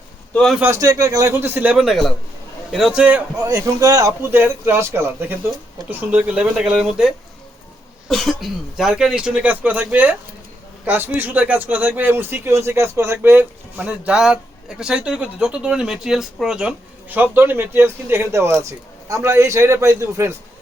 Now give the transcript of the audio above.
তো আমি ফার্স্টে একটা কালার খুলতেছি, ল্যাভেন্ডার কালার। এটা হচ্ছে এখনকার আপুদের ক্রাশ কালার। দেখেন তো কত সুন্দর একটা ল্যাভেন্ডার কালারের মধ্যে ঝাড়খান্ড স্টোনের কাজ করা থাকবে, কাশ্মীরি সুতার কাজ করা থাকবে এবং সিকোয়েন্সের কাজ করা থাকবে। মানে যা একটা শাড়ি তৈরি করতে যত ধরনের মেটেরিয়ালস প্রয়োজন, সব ধরনের মেটেরিয়ালস কিন্তু এখানে দেওয়া আছে। আমরা এই শাড়িটার প্রাইস দেবো ফ্রেন্ডস।